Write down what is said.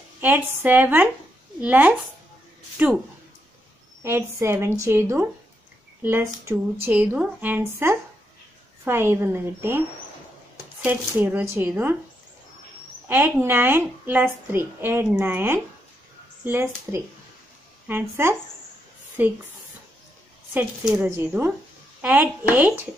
Add 7 less 2. Add 7 ചെയ്തു, less 2 ചെയ്തു, answer 5 എന്ന് കിട്ടി. സെറ്റ് 0 ചെയ്തു. Add 9 less 3. Add 9 less 3, answer 6. Set 0 ചെയ്തു. Add 8.